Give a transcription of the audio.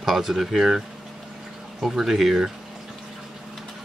Positive here, over to here.